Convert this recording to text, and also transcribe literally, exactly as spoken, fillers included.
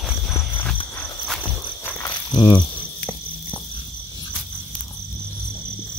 อืม